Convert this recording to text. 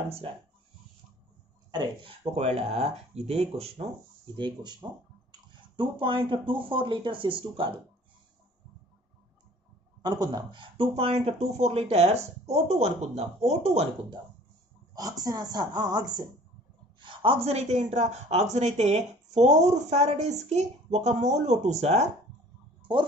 Terms రాయాలి. అరే ఒకవేళ ఇదే question 2.24 litres S2 కాదు అనుకుందాం, 2.24 litres O2 అనుకుందాం, O2 అనుకుందాం. ఆక్సిజనా సార్? ఆక్సిజన్. ఆక్సిజన్ అయితే ఏంట్రా? ఆక్సిజన్ అయితే 4 ఫ్యారడేస్కి ఒక mole O2 sir. 4.